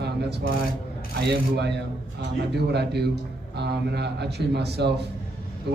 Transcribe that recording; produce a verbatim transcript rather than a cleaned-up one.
Um, that's why I am who I am. Um, I do what I do, um, and I, I treat myself.